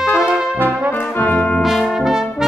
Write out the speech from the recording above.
(no speech)